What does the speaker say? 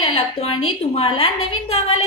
लागतो आणि तुम्हाला नवीन गावाला.